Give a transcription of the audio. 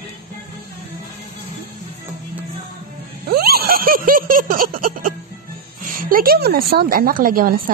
Lagyan mo na sound, anak. Lagyan mo na sound.